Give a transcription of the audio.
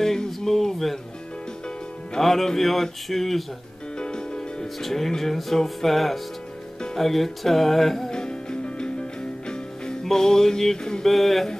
Things moving, not of your choosing. It's changing so fast, I get tired more than you can bear.